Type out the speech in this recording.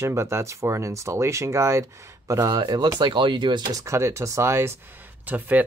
But that's for an installation guide. But it looks like all you do is just cut it to size to fit.